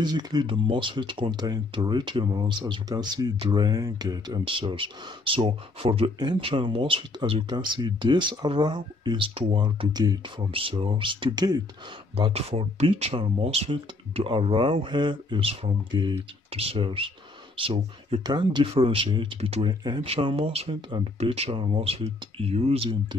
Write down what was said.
Basically, the MOSFET contains three terminals, as you can see, drain, gate, and source. So for the N-channel MOSFET, as you can see, this arrow is toward the gate, from source to gate. But for P-channel MOSFET, the arrow here is from gate to source. So you can differentiate between N-channel MOSFET and P-channel MOSFET using